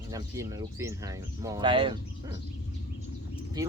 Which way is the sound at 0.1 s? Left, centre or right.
Centre.